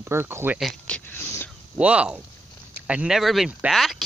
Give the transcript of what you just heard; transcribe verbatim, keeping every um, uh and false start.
Super quick. Whoa. I've never been back.